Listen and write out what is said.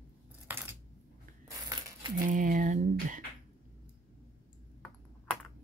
And